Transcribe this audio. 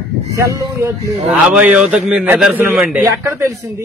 Cell ఏట్లు. రాబోయే యువతకు మీరు నిదర్శనం అండి. ఎక్కడ తెలిసింది?